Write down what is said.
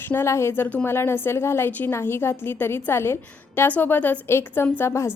Optional आहे, जर तुम्हाला नसेल घालायची, नाही घातली तरी चालेल. त्यासोबतच 1 चमचा.